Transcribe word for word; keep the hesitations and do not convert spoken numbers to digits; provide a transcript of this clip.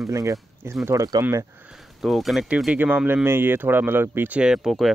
है, इसमें थोड़ा कम है। तो कनेक्टिविटी के मामले में ये थोड़ा मतलब पीछे है पोको।